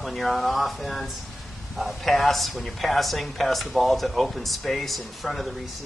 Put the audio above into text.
When you're on offense. Pass, when you're passing, pass the ball to open space in front of the receiver.